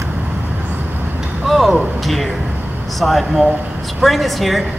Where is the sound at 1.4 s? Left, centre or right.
Centre.